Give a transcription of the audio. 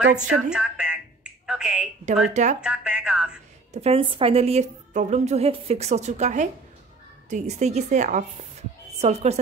का ऑप्शन है, double tap. तो फ्रेंड्स फाइनली ये प्रॉब्लम जो है फिक्स हो चुका है। तो इस तरीके से आप सॉल्व कर सकते।